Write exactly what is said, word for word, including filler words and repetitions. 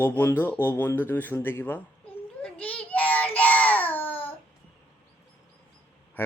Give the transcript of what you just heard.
ও বন্ধু, ও বন্ধু, তুমি শুনতে কি পাও?